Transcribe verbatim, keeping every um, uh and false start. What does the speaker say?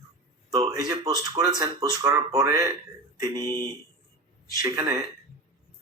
তো এই যে পোস্ট করেছেন, পোস্ট করার পরে তিনি সেখানে।